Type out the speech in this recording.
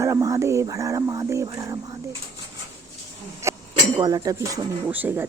হর মহাদেব, হর হর মহাদেব, হর হর মহাদেব। গলাটা ভীষণই বসে গেছে।